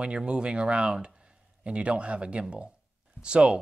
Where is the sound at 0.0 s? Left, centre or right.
Right.